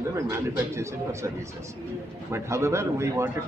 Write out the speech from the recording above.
Them and manufactures it for services. But however, we wanted.